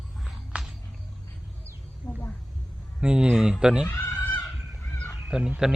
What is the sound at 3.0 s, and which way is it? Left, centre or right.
Speech, centre.